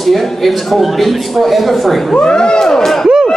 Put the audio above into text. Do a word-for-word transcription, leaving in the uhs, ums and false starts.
Year. It's called Beats for Everfree. Woo!